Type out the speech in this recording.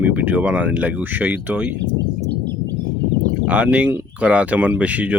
Video বানানির লাগি উৎসাহিত অই। আর্নিং করা তেমন বেশি।